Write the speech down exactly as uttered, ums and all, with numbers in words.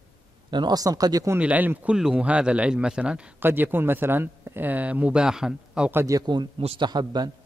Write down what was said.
لأنه أصلا قد يكون العلم كله، هذا العلم مثلا قد يكون مثلا مباحا أو قد يكون مستحبا.